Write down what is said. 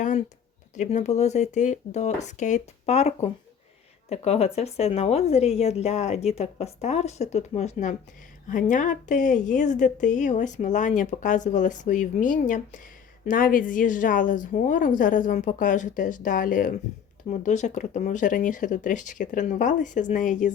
Потрібно було зайти до скейт-парку. Такого це все на озері є для діток постарше. Тут можна ганяти, їздити. І ось Меланія показувала свої вміння. Навіть з'їжджала з горок, зараз вам покажу теж далі. Тому дуже круто. Ми вже раніше тут трішечки тренувалися з нею.